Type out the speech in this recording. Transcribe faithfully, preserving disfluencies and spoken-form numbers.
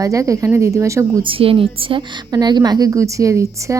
যাক, এখানে দিদিভাই সব গুছিয়ে নিচ্ছে, মানে আর কি মাকে গুছিয়ে দিচ্ছে।